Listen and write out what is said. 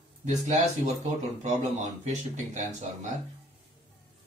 This class we work out one problem on phase shifting transformer.